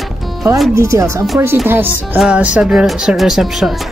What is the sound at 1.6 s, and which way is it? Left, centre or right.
Speech, right.